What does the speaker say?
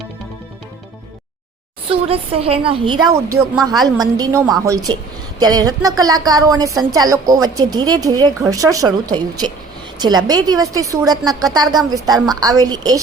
સુરત શહેરના હીરા ઉદ્યોગમાં હાલ મંદીનો માહોલ છે, ત્યારે રત્ન કલાકારો અને સંચાલકો વચ્ચે ધીરે ધીરે ઘર્ષણ શરૂ થયું છે. છેલ્લા 2 દિવસથી સુરતના કતારગામ વિસ્તારમાં આવેલી.